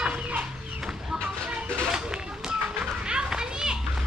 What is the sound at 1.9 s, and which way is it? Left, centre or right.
Children playing, right.